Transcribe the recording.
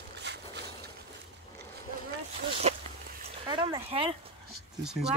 Right on the head. This thing's